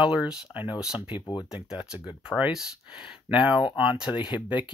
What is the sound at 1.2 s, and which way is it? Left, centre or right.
Speech, left.